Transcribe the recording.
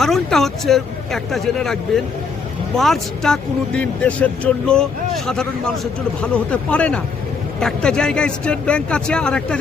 কারণটা হচ্ছে একটা জেনে রাখবেন, মার্জটা কোনো দিন দেশের জন্য, সাধারণ মানুষের জন্য ভালো হতে পারে না। একটা জায়গায় স্টেট ব্যাংক আছে আর একটা